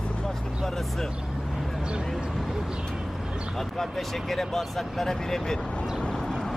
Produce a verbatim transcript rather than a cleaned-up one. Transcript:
Başlık parası. Kalbe, şekere, bağırsaklara birebir.